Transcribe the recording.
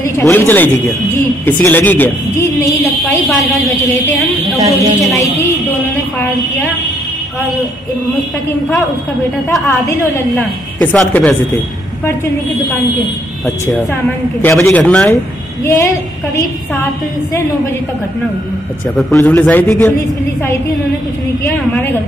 गोली भी चलाई थी क्या? जी। किसी की लगी क्या? जी नहीं लग पाई, बाल बाल बच गए थे हम। और गोली चलाई थी, दोनों ने फायर किया और मुस्तकीम था, उसका बेटा था आदिल और लल्ला। किस बात के पैसे थे? परचूनी की दुकान के। अच्छा, सामान के। क्या बजे घटना है? ये करीब 7 से 9 बजे तक घटना हुई है। अच्छा, फिर पुलिस वुलिस आई थी क्या? पुलिस आई थी, उन्होंने कुछ नहीं किया। हमारे घर।